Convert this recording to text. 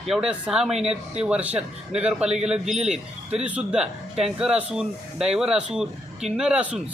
एवढ्या 6 महिन्यात ते वर्षात नगरपालिकेला दिलेले आहेत, तरीसुद्धा टँकर असून, ड्रायव्हर असून, किन्नर असून.